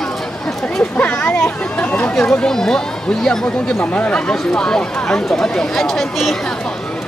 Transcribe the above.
你啥咧？我讲唔好危险，我讲这慢慢来，莫伤赶，安全较重要。安全第一。